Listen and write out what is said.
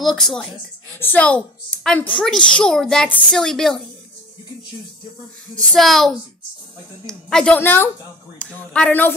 Looks like. So, I'm pretty sure that's Silly Billy. So, I don't know. I don't know if